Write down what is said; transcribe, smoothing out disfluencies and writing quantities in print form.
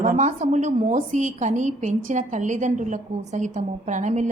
నవమాసములు మోసి కని పెంచిన తల్లిదండ్రులకు సహితము.